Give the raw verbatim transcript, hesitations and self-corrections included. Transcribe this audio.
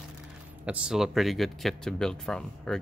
That's still a pretty good kit to build from.